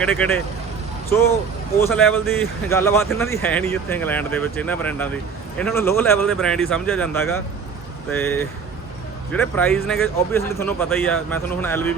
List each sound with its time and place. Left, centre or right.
0.0 s speech: centre
1.8 s speech: centre